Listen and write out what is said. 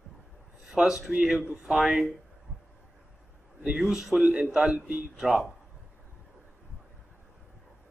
First we have to find the useful enthalpy drop.